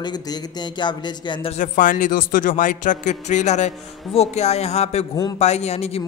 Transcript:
देखते हैं क्या विलेज के अंदर से फाइनली दोस्तों जो हमारी ट्रक के ट्रेलर है वो क्या यहाँ पे घूम पाएगी, यानी कि।